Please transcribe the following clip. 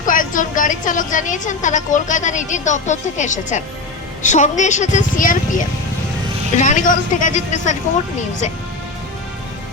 কয়েকজন গাড়ির চালক জানিয়েছেন, তারা কলকাতার ইডির দপ্তর থেকে এসেছেন, সঙ্গে এসেছে সিআরপিএফ। রানীগঞ্জ থেকে অজিত মিশ্রা রিপোর্ট, নিউজে।